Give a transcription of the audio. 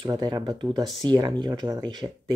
Sulla terra battuta sia la miglior giocatrice.